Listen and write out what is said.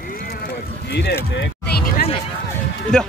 धीरे देख।